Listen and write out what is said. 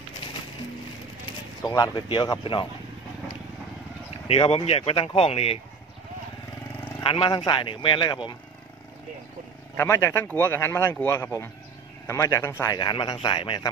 ตรงร้านก๋วยเตี๋ยวครับพี่น้อง นี่ครับผม แยกไปทางคลองนี่ หันมาทางซ้ายนี่แม่นเลยครับผม ถ้ามาจากทางขวาก็หันมาทางขวาครับผม ถ้ามาจากทางซ้ายก็หันมาทางซ้าย มาจากทาง